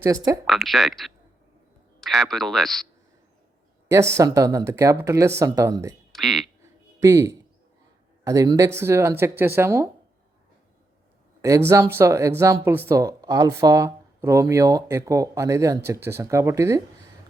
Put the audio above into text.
చేస్తే Unchecked. Capital S. Yes అంటా ఉంది, అంతే, క్యాపిటల్ ఎస్ అంటా ఉంది. P. P, అది ఇండెక్స్ అన్చెక్ చేసాము. ఎగ్జాంపుల్స్తో alpha, Romeo, echo అనేది అన్చెక్ చేసాం. కాబట్టి ఇది.